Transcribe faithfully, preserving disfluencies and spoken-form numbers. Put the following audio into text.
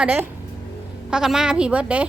เด้ พากันมาพี่เบิดเด้.